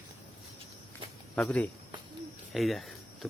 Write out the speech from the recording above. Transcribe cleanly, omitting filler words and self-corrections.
বাপরে, এই দেখ। তো।